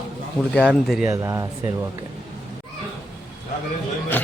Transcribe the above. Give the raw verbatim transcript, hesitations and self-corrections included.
உங்களுக்கு யாருன்னு தெரியாதா? சரி, ஓகே.